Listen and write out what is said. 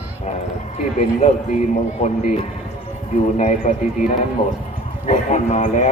ที่เป็นฤกษ์ดีมงคลดี อยู่ในปฏิทินนั้นหมด เมื่อท่านมาแล้ว